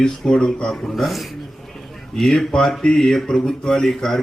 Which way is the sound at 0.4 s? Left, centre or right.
Centre.